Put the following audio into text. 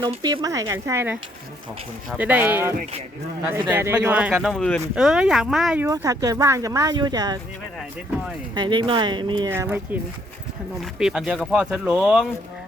นมปี๊บมาให้กันใช่นะ ขอบคุณครับ จะได้ น่าจะได้มาอยู่ร่วมกันน้ำอื่น เอออยากมาอยู่ถ้าเกิดว่างจะมาอยู่จะ นี่ไม่ถ่ายเด็กน้อย ให้เล็กน้อยมีไว้กินขนมปี๊บ อันเดียวกับพ่อฉันหลง